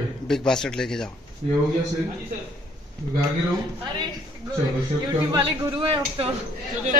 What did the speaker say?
Big basket लेके जाओ। ये हो गया सही। आगे रहो। अरे यूट्यूब वाले गुरु है अब तो।